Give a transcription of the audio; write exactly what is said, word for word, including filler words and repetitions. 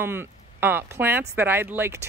Um, uh, plants that I'd like to